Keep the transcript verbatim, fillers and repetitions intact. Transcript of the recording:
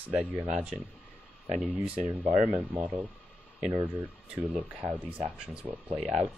That you imagine. And you use an environment model in order to look how these actions will play out.